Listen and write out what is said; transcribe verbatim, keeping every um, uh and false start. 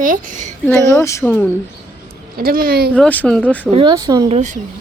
না, রসুন। এটা মানে রসুন রসুন। রসুন রসুন।